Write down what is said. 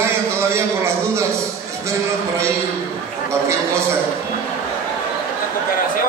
Vayan todavía por las dudas, espérennos por ahí, cualquier cosa.